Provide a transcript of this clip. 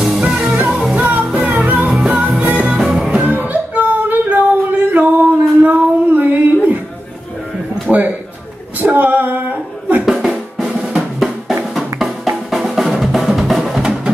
Been a long time, been a long time, been a lonely, lonely, lonely, lonely, lonely. Wait, time.